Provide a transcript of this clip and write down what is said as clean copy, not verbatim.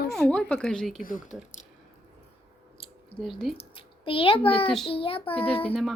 Ой, покажи, який доктор. Підожди. Пияба, Не, ти ж- пияба. Підожди, нема.